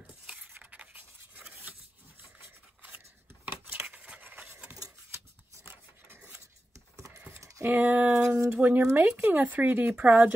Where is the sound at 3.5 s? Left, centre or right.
Right.